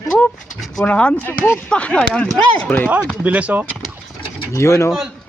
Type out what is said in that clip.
Whoop! Unahan. Whoop! Sayang. Break. Ah, bilis oh. Yun oh.